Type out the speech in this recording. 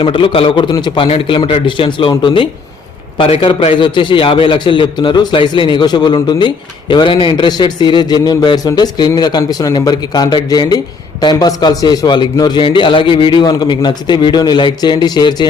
కిలోమీటర్లు, కల్వకుర్తి నుంచి 12 కిలోమీటర్ డిస్టెన్స్లో ఉంటుంది. Per acre price వచ్చేసి 50 లక్షలు చెప్తున్నారు. స్లైట్లీ నెగోషియబుల్ ఉంటుంది. ఎవరైనా interested, serious, genuine buyers ఉంటే స్క్రీన్ మీద కనిపిస్తున్న నెంబర్కి కాంటాక్ట్ చేయండి. టైంపాస్ కాల్స్ చేసి వాళ్ళు ఇగ్నోర్ చేయండి. అలాగే వీడియో కనుక మీకు నచ్చితే వీడియోని లైక్ చేయండి, షేర్ చేయండి.